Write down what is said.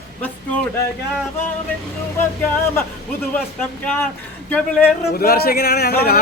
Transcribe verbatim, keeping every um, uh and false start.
Vasco da Gama, Gama, പുതുവർഷം. പുതുവർഷം ഇങ്ങനെയാണ് ഞങ്ങൾ.